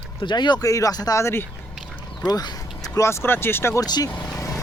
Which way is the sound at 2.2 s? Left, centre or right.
Left.